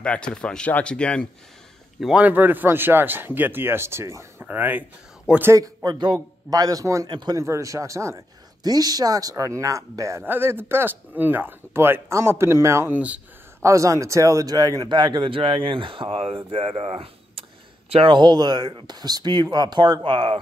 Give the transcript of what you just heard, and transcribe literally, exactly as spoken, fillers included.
Back to the front shocks again. You want inverted front shocks, get the S T, all right? Or take or go buy this one and put inverted shocks on it. These shocks are not bad. Are they the best? No. But I'm up in the mountains. I was on the tail of the Dragon, the back of the Dragon, uh, that uh, Jarahola Speed uh, Park, uh,